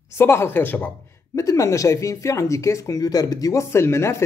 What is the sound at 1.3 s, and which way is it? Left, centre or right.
Speech, left.